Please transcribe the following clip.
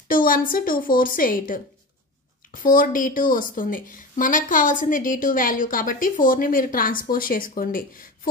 2 ones 2 fours 8, 4 d2 వస్తుంది. మనకు కావాల్సింది d2 value కాబట్టి 4ని మీరు ట్రాన్స్పోజ్ చేసుకోండి.